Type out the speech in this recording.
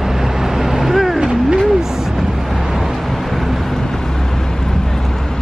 There he is.